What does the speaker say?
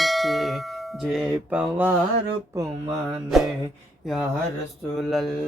যে পাওয়ার অপমানে ইয়া রাসূলুল্লাহ।